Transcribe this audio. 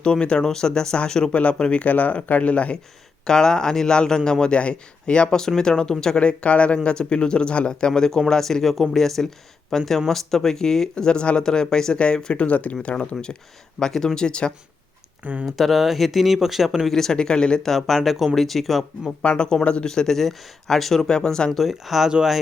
तो मित्रांनो सध्या 600 रुपयाला आपण विकायला काढलेला आहे. काळा आणि लाल रंगामध्ये आहे. यापासून मित्रांनो तुमच्याकडे काळ्या रंगाचं पिलू जर झालं, त्यामध्ये कोंबडा असेल किंवा कोंबडी असेल, पण ते मस्तपैकी जर झालं तर पैसे काय फिटून जातील मित्रांनो तुमचे. बाकी तुमची इच्छा. तर हे तिन्ही पक्षी आपण विक्रीसाठी काढलेले आहेत. पांढऱ्या कोंबडीची किंवा पांढरा कोंबडा जो दिसतोय त्याचे 800 रुपये आपण सांगतोय. हा जो आहे.